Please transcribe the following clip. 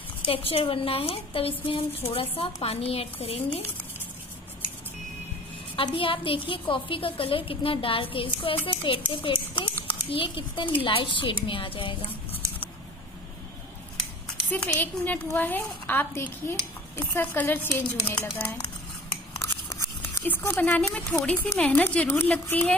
Texture बनना है, तब इसमें हम थोड़ा सा पानी ऐड करेंगे। अभी आप देखिए कॉफ़ी का कलर कितना डार्क है। इसको ऐसे फेंटते फेंटते ये कितना लाइट शेड में आ जाएगा। सिर्फ 1 मिनट हुआ है, आप देखिए इसका कलर चेंज होने लगा है। इसको बनाने में थोड़ी सी मेहनत जरूर लगती है।